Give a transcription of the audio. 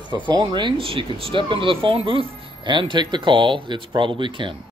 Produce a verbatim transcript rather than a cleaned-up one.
If the phone rings, she can step into the phone booth and take the call. It's probably Ken.